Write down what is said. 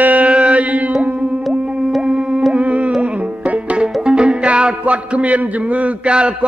យកាលគាត់គ្មានជំងឺកាល។